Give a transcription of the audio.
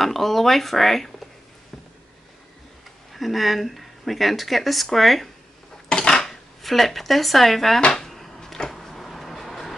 All the way through, and then we're going to get the screw, flip this over.